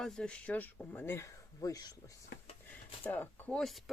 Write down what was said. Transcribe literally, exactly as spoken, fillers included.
Що ж у мене вийшло. Так, ось.